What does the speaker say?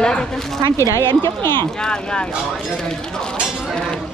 Khoan chị đợi em chút nha. Rồi rồi.